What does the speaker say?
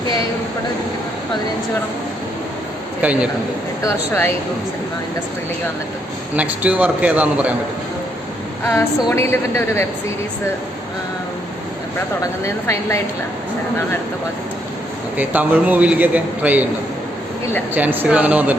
ഉൾപ്പെടെ ഒരു 15 പടം കഴിഞ്ഞിട്ടുണ്ട്. 8 വർഷമായി ഇപ്പം സിനിമ ഇൻഡസ്ട്രിയിലേക്ക് വന്നിട്ട്. നെക്സ്റ്റ് വർക്ക് ഏതാന്ന് പറയാൻ പറ്റും? സോണി ലിവിന്റെ ഒരു വെബ് സീരീസ് എപ്പോഴാണ് തുടങ്ങുന്നതെന്ന് ഫൈനലായിട്ടില്ല, പക്ഷേ അതാണ് അടുത്ത പ്രോജക്റ്റ്. ഓക്കെ, തമിഴ് മൂവിയിലേക്കൊക്കെ ട്രൈ ചെയ്യുന്നുണ്ടോ? ഇല്ല. ചാൻസുകൾ അങ്ങനെ വന്നിട്ടുണ്ട്?